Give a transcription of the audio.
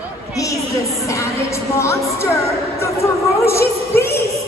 He's the savage monster, the ferocious beast.